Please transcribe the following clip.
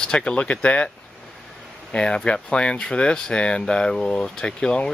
Let's take a look at that. And I've got plans for this, and I will take you along with.